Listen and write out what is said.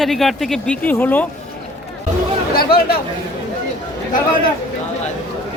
ঘাট থেকে বিক্রি হলো।